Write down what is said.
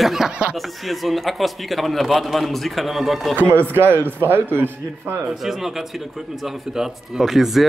Das ist hier so ein Aquaspeaker, kann man in der Badewanne Musik hören, wenn man Bock drauf hat. Guck mal, das ist geil, das behalte ich. Auf jeden Fall, Und hier sind noch ganz viele Equipment-Sachen für Darts drin. Okay, sehr,